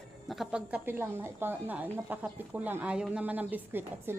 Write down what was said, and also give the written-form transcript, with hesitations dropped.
Nakapagkape lang, napakape ko lang. Ayaw naman ng biskwit at sila.